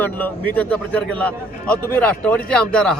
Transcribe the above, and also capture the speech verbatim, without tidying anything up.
आणलं, मी त्यांचा प्रचार केला. अहो, तुम्ही राष्ट्रवादीचे आमदार आहात.